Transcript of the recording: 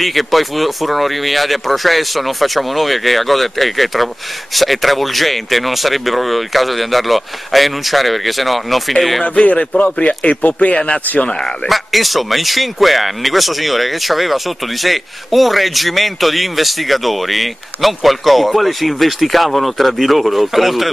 Che poi furono rinviati a processo, non facciamo nomi perché la cosa è travolgente, non sarebbe proprio il caso di andarlo a enunciare perché sennò non finiremo. È una vera e propria epopea nazionale. Ma insomma, in 5 anni questo signore che ci aveva sotto di sé un reggimento di investigatori, non qualcosa... I quali si investigavano tra di loro.